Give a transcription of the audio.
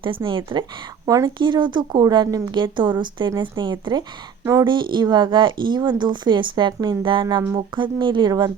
ಸ್ನೇಹಿತರೆ. ಒಣಗಿರೋದು ಕೂಡ ನಿಮಗೆ ತೋರಿಸ್ತೇನೆ ಸ್ನೇಹಿತರೆ. ನೋಡಿ, ಇವಾಗ ಈ ಒಂದು ಫೇಸ್ ಪ್ಯಾಕ್ನಿಂದ ನಮ್ಮ ಮುಖದ ಮೇಲಿರುವಂಥ.